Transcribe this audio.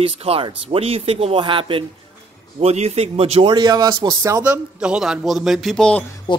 These cards. What do you think will happen? Will you think majority of us will sell them? Hold on. Will